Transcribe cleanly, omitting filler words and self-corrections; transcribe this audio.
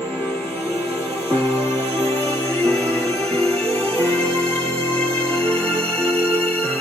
(no speech)